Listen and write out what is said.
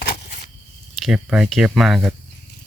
เก็บไปเก็บมาก็